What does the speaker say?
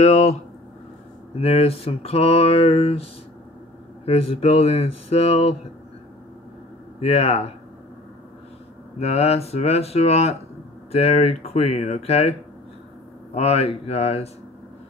And there's some cars. Here's the building itself. Yeah. Now that's the restaurant, Dairy Queen, okay? Alright, guys.